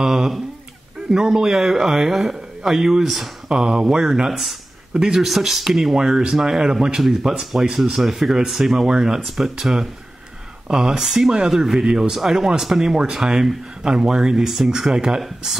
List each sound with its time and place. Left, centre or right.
0.0 s speech: centre
3.4 s speech: centre
4.9 s speech: centre
5.2 s speech: centre